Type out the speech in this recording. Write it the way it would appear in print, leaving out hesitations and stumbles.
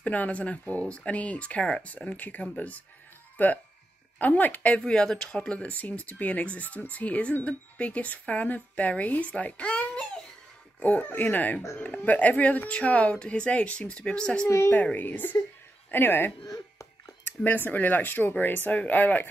Bananas and apples, and he eats carrots and cucumbers. But unlike every other toddler that seems to be in existence, he isn't the biggest fan of berries, like, or, you know, but every other child his age seems to be obsessed with berries. Anyway, Milicent really likes strawberries, so I like